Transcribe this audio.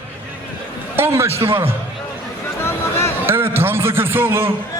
15 numara. Evet, Hamza Köseoğlu.